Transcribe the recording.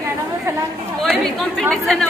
कोई भी कंपटीशन।